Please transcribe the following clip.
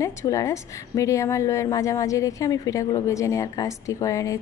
চুলার আঁচ মিডিয়াম আর লোয়ের মাঝামাঝি রেখে আমি পিঠাগুলো ভেজে নেওয়ার কাজটি করে নিচ্ছি।